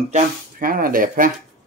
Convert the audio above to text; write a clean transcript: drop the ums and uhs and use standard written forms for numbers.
Khá là đẹp ha.